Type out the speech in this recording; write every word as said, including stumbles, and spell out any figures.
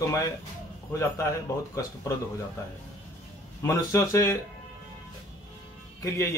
हो जाता है, बहुत कष्टप्रद हो जाता है। मनुष्यों से के लिए।